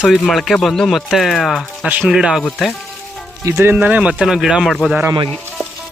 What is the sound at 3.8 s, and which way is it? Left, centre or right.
Speech, right.